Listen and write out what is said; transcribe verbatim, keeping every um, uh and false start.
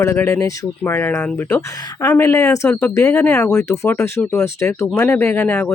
ಒಳಗಡೆನೆ ಶೂಟ್ ಮಾಡೋಣ ಅಂದ್ಬಿಟ್ಟು. ಆಮೇಲೆ ಸ್ವಲ್ಪ ಬೇಗನೆ ಆಗೋಯ್ತು ಫೋಟೋ ಶೂಟು ಅಷ್ಟೇ, ತುಂಬಾ ಬೇಗನೆ ಆಗೋಯ್ತು.